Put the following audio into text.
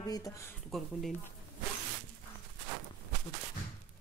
Vito. Qulqullinni.